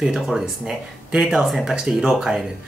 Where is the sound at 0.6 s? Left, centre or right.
Centre.